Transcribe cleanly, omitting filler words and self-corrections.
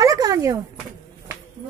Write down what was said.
Ala kanyo.